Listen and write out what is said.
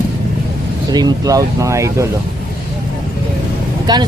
Dream Cloud mga idol oh. Magkano?